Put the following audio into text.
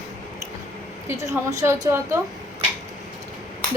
কিছু সমস্যা হচ্ছে হয়তো।